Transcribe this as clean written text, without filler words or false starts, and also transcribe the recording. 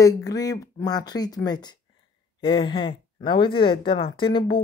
Gree maltreatment. Na wetin dem tell am. Tinubu.